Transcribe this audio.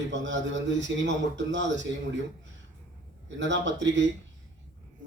அது வந்து சினிமா மட்டும்தான் அதை செய்ய முடியும். என்னதான் பத்திரிகை.